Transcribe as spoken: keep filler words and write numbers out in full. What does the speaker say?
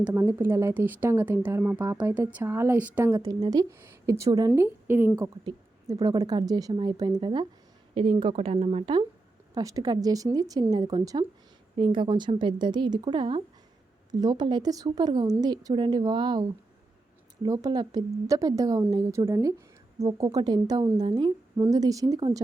కొంతమంది పిల్లలు అయితే ఇష్టంగా తింటారు. మా పాప అయితే చాలా ఇష్టంగా తిన్నది. ఇది చూడండి, ఇది ఇంకొకటి. ఇప్పుడు ఒకటి కట్ చేసాం, అయిపోయింది కదా. ఇది ఇంకొకటి అన్నమాట. ఫస్ట్ కట్ చేసింది చిన్నది కొంచెం, ఇది ఇంకా కొంచెం పెద్దది. ఇది కూడా లోపలైతే సూపర్గా ఉంది చూడండి. వావ్, లోపల పెద్ద పెద్దగా ఉన్నాయి చూడండి. ఒక్కొక్కటి ఎంత ఉందని ముందు తీసింది కొంచెం.